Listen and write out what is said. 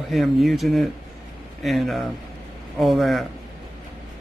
Him using it and all that.